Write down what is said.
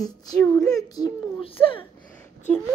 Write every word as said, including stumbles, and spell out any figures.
চুলা কি মজা। কি।